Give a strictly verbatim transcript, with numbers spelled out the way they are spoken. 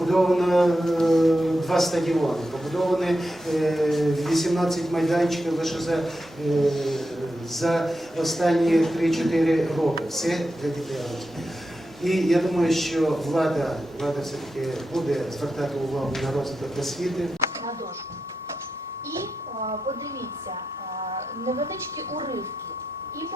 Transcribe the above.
Побудовано е, два стадіони, побудовано е, вісімнадцять майданчиків лише за, е, за останні три-чотири роки. Все для дітей. І я думаю, що влада, влада все-таки буде звертати увагу на розвиток освіти. На дошку. І е, подивіться, е, невеличкі уривки. І